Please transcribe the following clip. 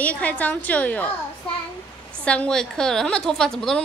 一开张就有三位客人，他们头发怎么都那么。